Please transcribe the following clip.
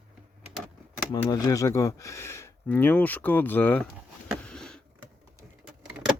Mam nadzieję, że go nie uszkodzę.